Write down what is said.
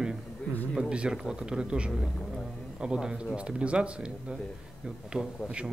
Под беззеркало, которые тоже обладают стабилизацией, да, и вот то, о чем